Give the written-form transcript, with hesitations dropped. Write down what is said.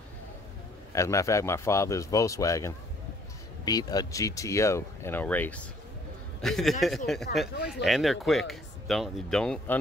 As a matter of fact, my father's Volkswagen beat a GTO in a race. These are nice little cars. I always love And they're quick. Don't